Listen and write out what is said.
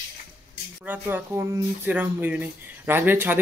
আমরা তো এখন সেরকম নেই, রাজবাড়ির ছাদে।